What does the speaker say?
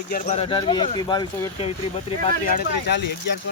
11, 12, 18, 20, 21, 22, 24, 28, 30, 32, 35, 38, 40, 1100.